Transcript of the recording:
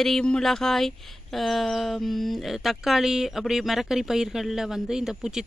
மிளகாய், தக்காளி அப்படி மரக்கறி பயிர்களில் வந்து இந்த பூச்சி.